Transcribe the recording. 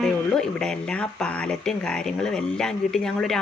ഉള്ളൂ. ഇവിടെ എല്ലാ പാലറ്റും കാര്യങ്ങളും എല്ലാം കിട്ടി. ഞങ്ങളൊരു